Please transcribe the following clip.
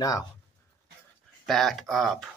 Now, back up.